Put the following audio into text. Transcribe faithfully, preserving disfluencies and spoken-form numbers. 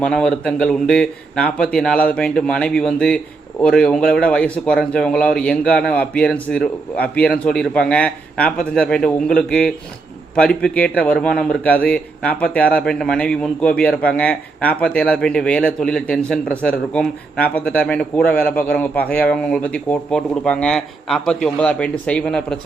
மன வருத்தங்கள் உண்டு. நாற்பத்தி நாலாவது பாயிண்ட்டு, மனைவி வந்து ஒரு உங்களை விட வயசு குறைஞ்சவங்களா ஒரு யங்கான அப்பியரன்ஸ் இரு அப்பியரன்ஸோடு இருப்பாங்க. நாற்பத்தஞ்சாவது பாயிண்ட்டு, உங்களுக்கு படிப்புக்கேற்ற வருமானம் இருக்காது. நாற்பத்தி ஆறாவது பாயிண்ட், மனைவி முன்கோபியாக இருப்பாங்க. நாற்பத்தி ஏழாவது பாயிண்ட், வேலை தொழிலில் டென்ஷன் ப்ரெஷர் இருக்கும். நாற்பத்தெட்டாவது பாயிண்ட், கூட வேலை பார்க்குறவங்க பகையாவங்க உங்களை பற்றி கோட் போட்டு கொடுப்பாங்க. நாற்பத்தி ஒன்பதாவது பாயிண்ட், செய்வன பிரச்சனை.